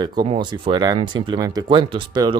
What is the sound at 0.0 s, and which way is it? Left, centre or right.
Speech, centre.